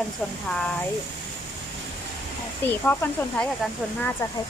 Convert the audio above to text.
กันชนท้าย สีครอบกันชนท้ายกับกันชนหน้าจะค